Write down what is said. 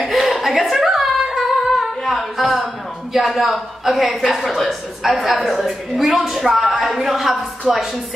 I guess we're not. Yeah, no. Yeah, no. Okay, effortless. It's effortless. We don't try. We don't have collections.